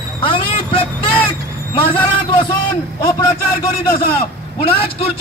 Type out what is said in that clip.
आमी प्रत्येक बाजारांत वचून हो प्रचार करीत आसा. पूण आज.